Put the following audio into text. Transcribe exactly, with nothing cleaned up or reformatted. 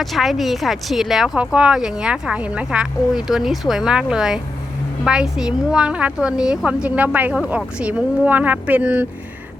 ใช้ดีค่ะ ฉีดแล้วเขาก็อย่างเงี้ยค่ะ เห็นไหมคะ อุ้ยตัวนี้สวยมากเลย ใบสีม่วงนะคะ ตัวนี้ความจริงแล้วใบเขาออกสีม่วงๆนะคะ เป็น